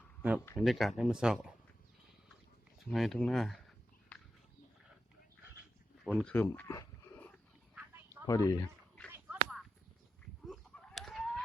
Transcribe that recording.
นะครับบรรยากาศในมื้อเช้า ทุ่งไร่ทุ่งนา ฝนครึ้ม พอดี